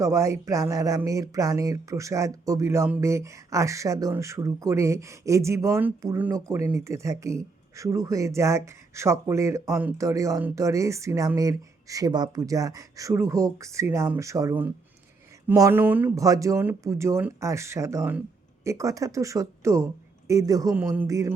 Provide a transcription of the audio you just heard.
সবাই প্রাণারামের প্রাণের প্রসাদ অবিলম্বে আস্বাদন শুরু করে এ জীবন পূর্ণ করে নিতে থাকি। শুরু হয়ে যাক সকলের অন্তরে অন্তরে শ্রীরামের সেবা পূজা, শুরু হোক শ্রীরাম স্মরণ, মনন, ভজন, পূজন, আস্বাদন। এ কথা তো সত্য, এ দেহ মন্দির।